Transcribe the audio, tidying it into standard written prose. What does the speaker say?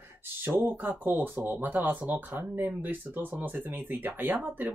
消化酵素、またはその関連物質とその説明について誤っている。